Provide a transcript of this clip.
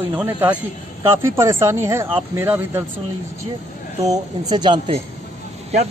इन्होंने कहा कि काफ़ी परेशानी है, आप मेरा भी दर्द सुन लीजिए। तो इनसे जानते हैं क्या।